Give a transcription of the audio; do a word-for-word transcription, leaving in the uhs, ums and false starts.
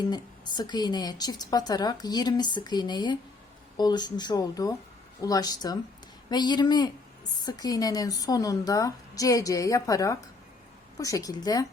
Sık iğneye çift batarak yirmi sık iğneyi oluşmuş oldu. Ulaştım. Ve yirmi sık iğnenin sonunda C C yaparak bu şekilde.